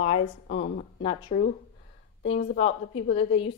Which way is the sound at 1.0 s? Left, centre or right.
Left.